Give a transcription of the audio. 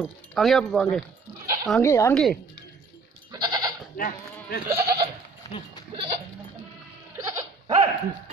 Angge apa, angge? Angge, angge.